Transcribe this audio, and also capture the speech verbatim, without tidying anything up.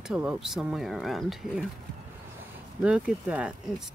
Antelope somewhere around here. Look at that. It's